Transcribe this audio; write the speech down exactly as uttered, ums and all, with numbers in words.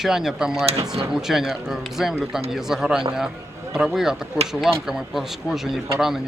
Влучання там мається влучання в землю, там є загорання трави, а також уламками пошкоджені, поранені.